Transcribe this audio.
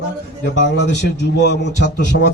যে বাংলাদেশের যুব এবং ছাত্র সমাজ।